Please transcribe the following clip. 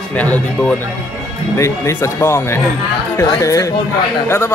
ឈ្នះលើកទី4នេះនេះសិស្សច្បងហ៎ បងគាត់។ ទៅ។